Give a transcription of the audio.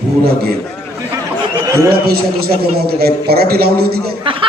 पुरा गेम. एवढा पैसा कसा कमावतो? काय पराठी लावली होती काय?